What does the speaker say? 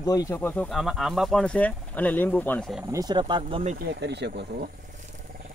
જોઈ શકો છો કે આમાં આંબા પણ છે અને લીંબુ પણ છે. મિશ્ર પાક ગમે તે કરી શકો છો.